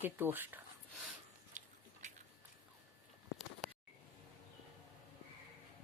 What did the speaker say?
Toast.